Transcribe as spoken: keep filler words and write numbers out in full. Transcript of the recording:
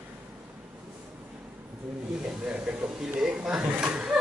พี่เห็นเลยกระจกที่เล็กมาก